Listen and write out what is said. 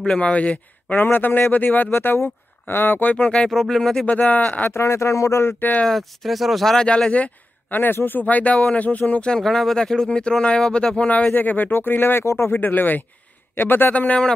Problem આવે છે. પણ હમણાં તમને એ બધી વાત બતાવું. કોઈ પણ કાંઈ પ્રોબ્લેમ નથી. બધા આ ત્રણે ત્રણ મોડલ થ્રેસરો સારા ચાલે છે. અને શું શું ફાયદાઓ અને શું શું નુકસાન, ઘણા બધા ખેડૂત મિત્રોના એવા બધા ફોન આવે છે કે ભાઈ ટોકરી લેવાય કે ઓટો ફીડર લેવાય, એ બધા તમને હમણાં.